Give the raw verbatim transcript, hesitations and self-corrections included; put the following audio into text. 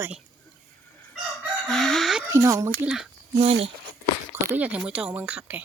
ไป ว้าดพี่น้องเบิ่งติล่ะหน่วยนี่ ข้อยก็อยากให้หมู่เจ้าเบิ่งคักแท้